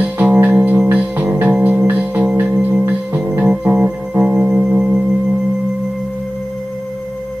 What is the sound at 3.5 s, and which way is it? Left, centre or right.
Music, centre.